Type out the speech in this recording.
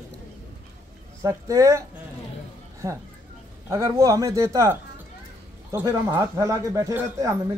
सकते हैं। अगर वो हमें देता तो फिर हम हाथ फैला के बैठे रहते, हमें मिल।